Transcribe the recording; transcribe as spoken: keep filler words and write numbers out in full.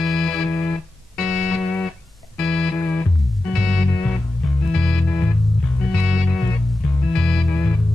(no speech)